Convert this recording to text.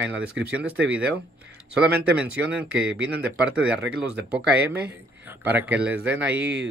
En la descripción de este video, solamente mencionen que vienen de parte de Arreglos de Poca M para que les den ahí.